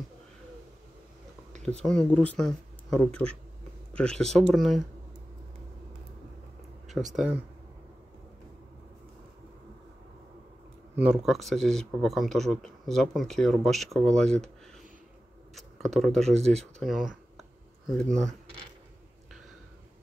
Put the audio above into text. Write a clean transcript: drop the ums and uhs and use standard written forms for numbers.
Лицо у него грустное, руки уже пришли собранные. Сейчас ставим. На руках, кстати, здесь по бокам тоже вот запонки, рубашечка вылазит, которая даже здесь вот у него видна.